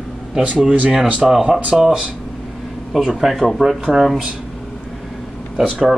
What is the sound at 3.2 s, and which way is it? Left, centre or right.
Speech, centre.